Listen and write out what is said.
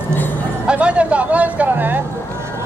はい、前に出ると危ないですからね。